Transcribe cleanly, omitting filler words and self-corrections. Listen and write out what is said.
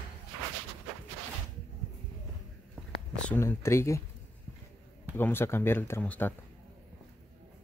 Es un entrigue. Vamos a cambiar el termostato.